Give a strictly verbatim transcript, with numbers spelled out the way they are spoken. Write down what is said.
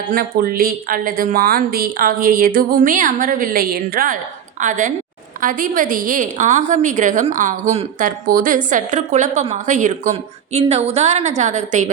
லக்ன புள்ளி அல்லது மாந்தி ஆகிய எதுவுமே அமரவில்லை என்றால் அதன் அதிபதியே ஆகமி கிரகம் ஆகும். தற்போது சற்று குழப்பமாக இருக்கும். இந்த உதாரண ஜாதகத்தை.